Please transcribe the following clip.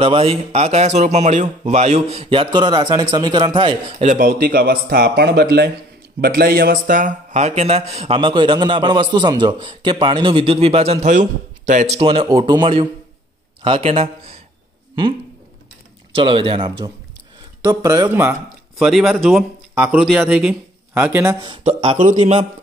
પ્રવાહી. આ કયા સ્વરૂપમાં મળ્યું? વાયુ. યાદ કરો, રાસાયણિક સમીકરણ થાય એટલે ભૌતિક અવસ્થા પણ બદલાય. બદલાઈ અવસ્થા, હા કે ના? આમાં કોઈ રંગ ના, પણ વસ્તુ સમજો કે પાણીનું વિદ્યુત વિભાજન થયું તો H2 અને O2 મળ્યું, હા કે ના? ચલો, હવે ધ્યાન આપજો. તો પ્રયોગમાં ફરીવાર જુઓ, આકૃતિ આ થઈ ગઈ, હા કે ના? તો આકૃતિમાં.